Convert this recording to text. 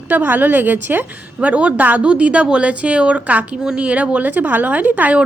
ভালো লেগেছে। এবার ওর দাদু দিদা বলেছে, ওর কাকিমণি এরা বলেছে ভালো হয়নি, তাই ওর।